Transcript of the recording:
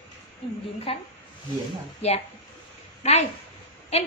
Ừ, Diễm Khánh. Diễm hả? Dạ. Đây. Em.